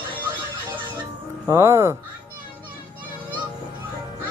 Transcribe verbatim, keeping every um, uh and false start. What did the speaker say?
हाँ।